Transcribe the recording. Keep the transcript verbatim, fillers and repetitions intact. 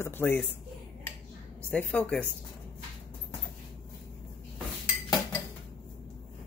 The place. Stay focused.